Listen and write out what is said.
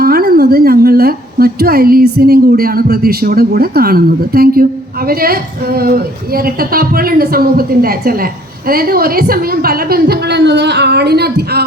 കാണുന്നത് ഞങ്ങൾ മറ്റു ഐലീസിനെയും കൂടിയാണ് പ്രതീക്ഷയോടെ കൂടെ കാണുന്നത്. Thank you. അവര് ഇരട്ടത്താപ്പുകളുണ്ട് സമൂഹത്തിന്റെ ചില, അതായത് ഒരേ സമയം പല ബന്ധങ്ങൾ എന്നത് ആണിന്.